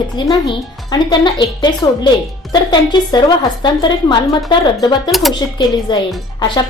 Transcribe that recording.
घेतली नाही आणि त्यांना एकटे सोडले तर त्यांची सर्व हस्तांतरित मालमत्ता रद्दबातल घोषित केली जाईल. अशा.